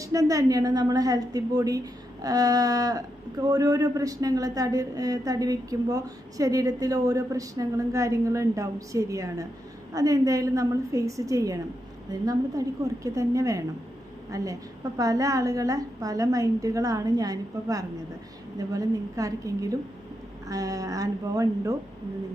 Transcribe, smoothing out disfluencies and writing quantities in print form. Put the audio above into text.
പ്രശ്നം തന്നെയാണ്. നമ്മൾ ഹെൽത്തി ബോഡി ഓരോരോ പ്രശ്നങ്ങൾ തടി വയ്ക്കുമ്പോൾ ശരീരത്തിൽ ഓരോ പ്രശ്നങ്ങളും കാര്യങ്ങളും ഉണ്ടാവും, ശരിയാണ്. അതെന്തായാലും നമ്മൾ ഫേസ് ചെയ്യണം. അതിന് നമ്മൾ തടി കുറയ്ക്കുക തന്നെ വേണം, അല്ലേ? അപ്പോൾ പല ആളുകളെ പല മൈൻഡുകളാണ് ഞാനിപ്പോൾ പറഞ്ഞത്. ഇതേപോലെ നിങ്ങൾക്ക് ആർക്കെങ്കിലും അനുഭവം ഉണ്ടോ എന്ന്.